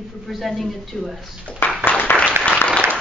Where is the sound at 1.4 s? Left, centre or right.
Left.